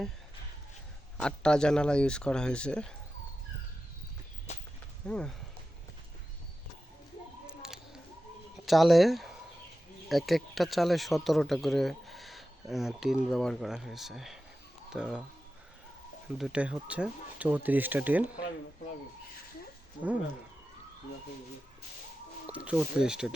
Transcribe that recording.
8টা জানালা ইউজ করা হয়েছে। চালে এক একটা চালে 17টা করে টিন ব্যবহার করা হয়েছে। তো দুটাই হচ্ছে 34টা টিন। 34টা।